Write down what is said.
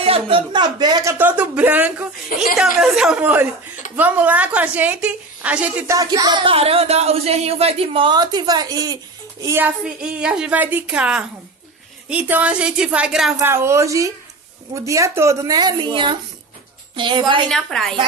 Todo na beca, todo branco. Então, meus amores, vamos lá com a gente. A gente tá aqui preparando, ó, o Genrinho vai de moto e a gente vai de carro. Então a gente vai gravar hoje o dia todo, né, Linha? É, vai na praia.